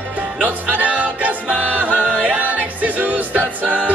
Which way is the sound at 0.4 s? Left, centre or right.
Right.